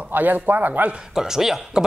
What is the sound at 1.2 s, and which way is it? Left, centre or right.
Speech, centre.